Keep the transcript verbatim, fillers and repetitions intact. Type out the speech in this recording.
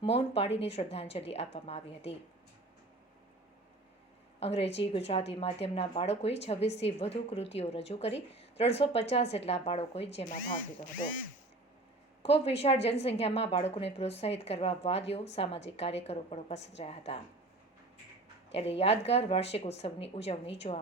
મૌન પાળીને શ્રદ્ધાંજલિ આપવામાં આવી હતી. અંગ્રેજી, ગુજરાતી માધ્યમના બાળકોએ છવ્વીસથી વધુ કૃતિઓ રજૂ કરી. ત્રણસો પચાસ જેટલા બાળકોએ જેમાં ભાગ લીધો હતો. ખૂબ વિશાળ જનસંખ્યામાં બાળકોને પ્રોત્સાહિત કરવા વાલીઓ, સામાજિક કાર્યકરો પણ ઉપસ્થિત રહ્યા હતા. ત્યારે યાદગાર વાર્ષિક ઉત્સવની ઉજવણી જોવા.